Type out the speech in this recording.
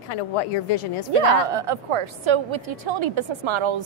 Kind of what your vision is for that? Yeah, of course. So with utility business models,